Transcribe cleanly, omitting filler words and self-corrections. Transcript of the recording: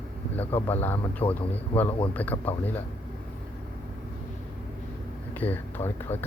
แล้วก็ balance มันโชว์ตรงนี้ว่าเราโอนไปกระเป๋านี้แหละ โอเค ถอยถอย